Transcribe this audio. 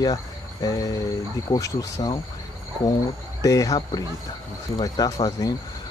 De construção com terra preta. Você vai estar fazendo.